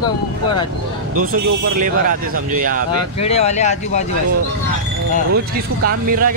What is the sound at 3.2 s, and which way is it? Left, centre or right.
Speech, centre.